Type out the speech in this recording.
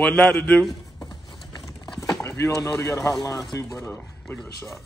What not to do. If you don't know, they got a hotline too, but look at the shot.